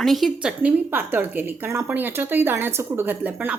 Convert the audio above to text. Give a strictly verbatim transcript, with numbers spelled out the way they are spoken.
आणि ही चटणी मी पातळ केली, कारण आपण याच्यातही दाण्याचं कूट घातलं, पण.